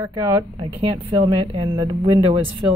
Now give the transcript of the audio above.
Dark out, I can't film it, and the window is filled.